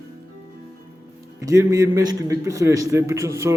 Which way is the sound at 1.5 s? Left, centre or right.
Centre.